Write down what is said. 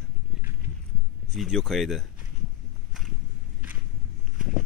Video kaydı.